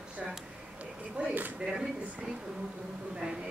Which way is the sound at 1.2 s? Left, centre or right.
Right.